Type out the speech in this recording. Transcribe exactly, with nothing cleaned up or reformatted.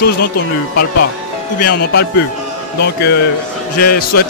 Chose dont on ne parle pas, ou bien on en parle peu. Donc euh, j'ai souhaité.